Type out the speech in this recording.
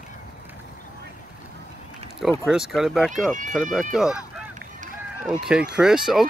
Go, Chris. Cut it back up. Cut it back up. Okay, Chris.